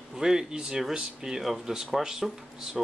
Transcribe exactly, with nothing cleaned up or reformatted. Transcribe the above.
Very easy recipe of the squash soup. So.